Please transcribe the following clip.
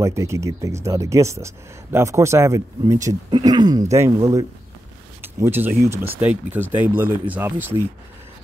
Like they could get things done against us. Now, of course, I haven't mentioned Dame Lillard, which is a huge mistake because Dame Lillard is obviously